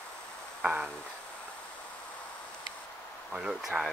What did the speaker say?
And I looked out.